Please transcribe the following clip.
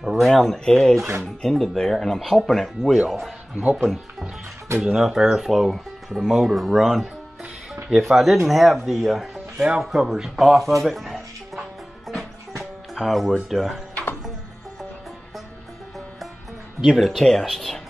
around the edge and into there, and I'm hoping it will. I'm hoping there's enough airflow for the motor to run. If I didn't have the valve covers off of it, I would give it a test.